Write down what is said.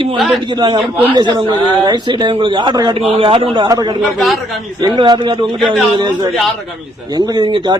Ticket வாங்க அப்படி போக சார். உங்களுக்கு ரைட் சைடு உங்களுக்கு ஆர்டர் காட்டுங்க. உங்களுக்கு ஆர்டர் உண்டு, ஆர்டர் காட்டுங்க. ஆர்டர் காமிங்க சார். எங்க ஆர்டர் காட்டு உங்ககிட்ட கிடையாது சார். ஆர்டர் காமிங்க சார். எங்களுக்கு இங்க.